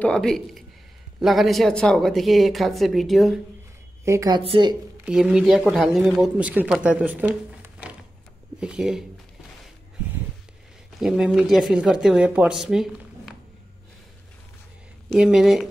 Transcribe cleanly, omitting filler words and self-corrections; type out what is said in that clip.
तो अभी लगाने से अच्छा होगा। देखिए एक हाथ से वीडियो, एक हाथ से ये मीडिया को ढालने में बहुत मुश्किल पड़ता है दोस्तों। देखिए ये मैं मीडिया फिल करते हुए पॉट्स में, ये मैंने।